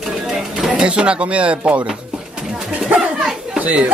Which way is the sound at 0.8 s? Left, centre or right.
Right.